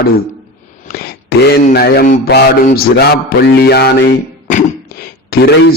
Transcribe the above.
தேன் நயம் பாடும் சிராப்பள்ளியானை திரை.